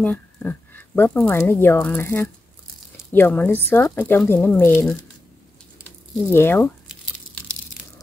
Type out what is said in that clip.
Nha. Bóp ở ngoài nó giòn nè ha, giòn mà nó xốp, ở trong thì nó mềm, nó dẻo.